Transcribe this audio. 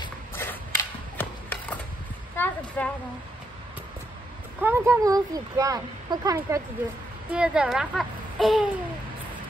That's a bad one. Comment down below if you grunt. What kind of grunt you do? Do you do the rapper?